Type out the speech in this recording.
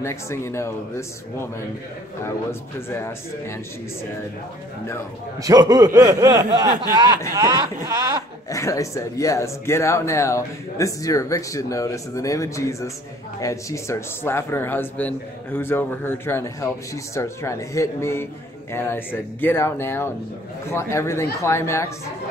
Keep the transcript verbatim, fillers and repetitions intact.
Next thing you know, this woman uh, was possessed, and she said, no. And I said, yes, get out now. This is your eviction notice in the name of Jesus. And she starts slapping her husband, who's over her trying to help. She starts trying to hit me. And I said, get out now. And cl- everything climaxed.